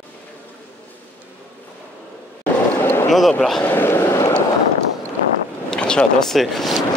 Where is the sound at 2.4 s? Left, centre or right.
Left.